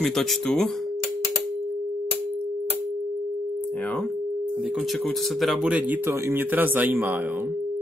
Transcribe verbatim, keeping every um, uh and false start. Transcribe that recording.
Kmitočtu. Jo. A teď čekuju, co se teda bude dít, to i mě teda zajímá, jo.